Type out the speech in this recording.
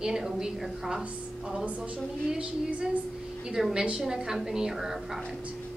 In a week across all the social media she uses, either mention a company or a product.